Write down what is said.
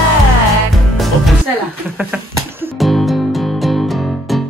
चला.